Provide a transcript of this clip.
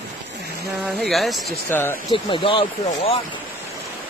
Hey guys, just take my dog for a walk.